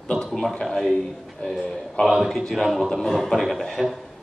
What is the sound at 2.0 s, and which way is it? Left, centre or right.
Speech, left.